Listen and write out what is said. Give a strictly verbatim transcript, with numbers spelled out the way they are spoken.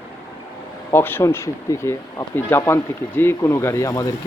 Auction sheet থেকে আপনি Japan থেকে যে কোনো গাড়ি আমাদেরকে।